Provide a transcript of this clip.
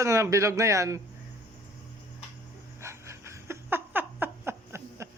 Ano ang bilog na yan?